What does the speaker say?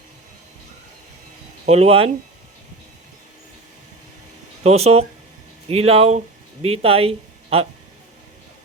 Hole 1, tusok, ilaw, bitay.